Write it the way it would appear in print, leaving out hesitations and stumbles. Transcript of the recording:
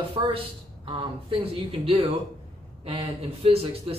The first things that you can do, and in physics this